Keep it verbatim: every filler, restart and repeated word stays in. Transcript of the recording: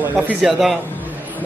काफ़ी ज़्यादा।